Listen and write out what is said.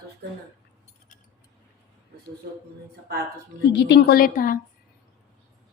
Ka na. Masusuot mo na yung sapatos mo na. Higitin ko ulit ha.